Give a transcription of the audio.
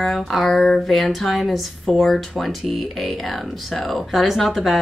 Our van time is 4:20 a.m. So that is not the best.